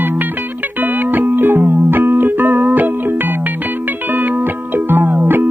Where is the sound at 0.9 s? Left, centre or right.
Right.